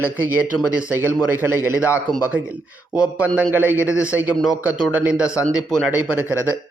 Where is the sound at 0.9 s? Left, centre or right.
Right.